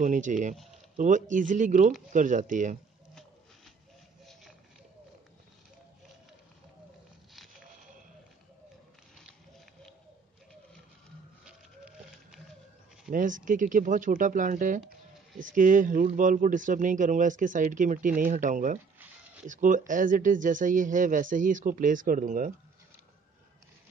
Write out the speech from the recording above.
होनी चाहिए, तो वो ईजिली ग्रो कर जाती है। मैं इसके, क्योंकि बहुत छोटा प्लांट है, इसके रूट बॉल को डिस्टर्ब नहीं करूँगा, इसके साइड की मिट्टी नहीं हटाऊँगा, इसको as it is जैसा ये है वैसे ही इसको प्लेस कर दूँगा।